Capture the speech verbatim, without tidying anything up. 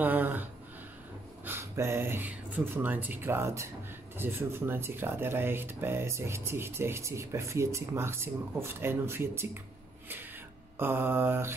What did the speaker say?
Bei fünfundneunzig Grad, diese fünfundneunzig Grad erreicht, bei sechzig, sechzig, bei vierzig maximal oft einundvierzig. Äh,